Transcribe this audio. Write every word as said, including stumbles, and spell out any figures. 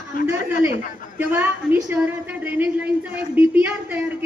आमदार झाले तेव्हा मी शहराचा ड्रेनेज लाईनचा एक D P R तयार केला.